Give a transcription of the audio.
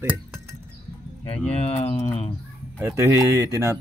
Yan yung Ito yung.